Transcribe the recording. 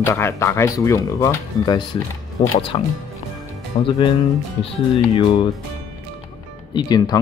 打开书用的吧，应该是。我好长。然后这边也是有一点糖。